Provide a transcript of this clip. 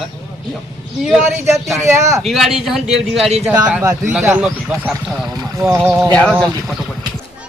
લ્યો. દિવાળી જતી રહી, હા. દિવાળી જહન, દેવ દિવાળી જહન. તાન બધુંય જા. લગનમાં ભેગા સાફ થવા. ઓહો. લે હાલો જલ્દી ફટોફટ.